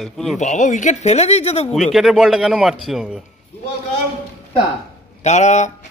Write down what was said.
বাবা উইকেট ফেলে দিয়েছে তো পুরো। উইকেটের বলটা কেন মারছি? তারা।